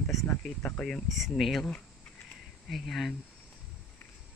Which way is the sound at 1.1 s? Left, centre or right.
Centre.